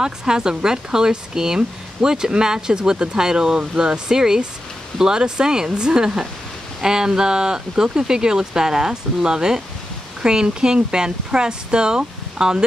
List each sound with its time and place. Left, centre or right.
0.0 s speech: centre